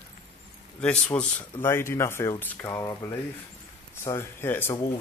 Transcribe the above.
This was Lady Nuffield's car, I believe. So yeah, it's a wall